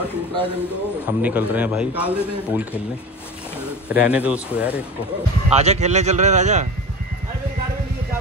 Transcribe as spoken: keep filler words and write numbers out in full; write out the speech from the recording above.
हम निकल रहे हैं भाई पूल खेलने। रहने दो उसको यार एक को। आजा खेलने चल रहे हैं राजा।